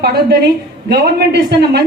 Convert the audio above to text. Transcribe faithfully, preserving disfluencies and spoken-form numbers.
పడొద్దని government ఇస్తున్న మంచి.